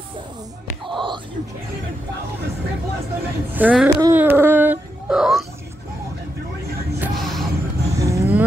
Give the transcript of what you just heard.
You can't even follow the simplest of instructions.